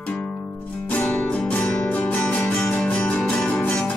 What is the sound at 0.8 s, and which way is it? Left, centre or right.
Music, left.